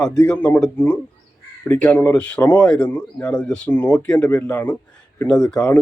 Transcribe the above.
അധികം നമ്മുടെ നിന്ന് പിടിക്കാനുള്ളൊരു ശ്രമമായിരുന്നു. ഞാനത് ജസ്റ്റ് നോക്കിയതിന്റെ പേരിലാണ് പിന്നെ അത് കാണുക.